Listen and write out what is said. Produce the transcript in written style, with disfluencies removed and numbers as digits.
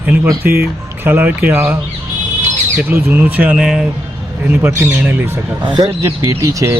એની પરથી ખ્યાલ આવે કે આ કેટલું જૂનું છે અને એની પરથી નિર્ણય લઈ શકાય. સાહેબ, જે પેટી છે.